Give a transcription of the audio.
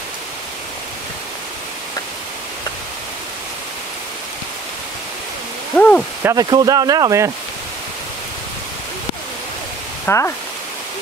Whew, definitely cooled down now, man. Huh?